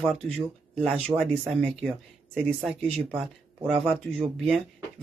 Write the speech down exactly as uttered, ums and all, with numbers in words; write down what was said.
Avoir toujours la joie de sa cœur. C'est de ça que je parle. Pour avoir toujours bien.